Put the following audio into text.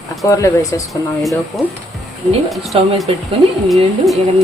ఆ కూరలో వేసేసుకుందాం. ఈలోపు స్టవ్ మీద పెట్టుకుని నీళ్లు.